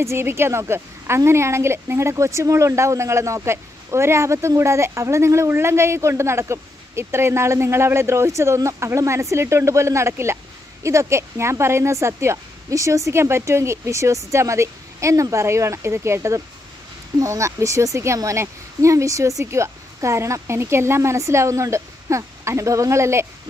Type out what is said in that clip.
ജീവിക്കാൻ നോക്ക്. അങ്ങനെയാണെങ്കിൽ നിങ്ങളുടെ കൊച്ചുമോളുണ്ടാവും നിങ്ങളെ നോക്കാൻ. ഒരാപത്തും കൂടാതെ അവളെ നിങ്ങളെ ഉള്ളം കൈ കൊണ്ട് നടക്കും. ഇത്രയും നാൾ നിങ്ങളവളെ ദ്രോഹിച്ചതൊന്നും അവൾ മനസ്സിലിട്ടുകൊണ്ട് പോലും നടക്കില്ല. ഇതൊക്കെ ഞാൻ പറയുന്നത് സത്യമാണ്. വിശ്വസിക്കാൻ പറ്റുമെങ്കിൽ വിശ്വസിച്ചാൽ മതി എന്നും പറയുവാണ്. ഇത് കേട്ടതും മൂങ്ങ, വിശ്വസിക്കാം മോനെ, ഞാൻ വിശ്വസിക്കുക. കാരണം എനിക്കെല്ലാം മനസ്സിലാവുന്നുണ്ട്. അനുഭവങ്ങളല്ലേ.